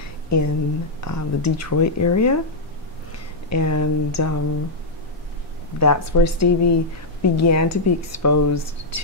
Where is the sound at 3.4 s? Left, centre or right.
Left.